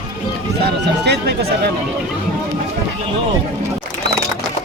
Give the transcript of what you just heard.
Sir, sir, stage పైకి వస్తారు.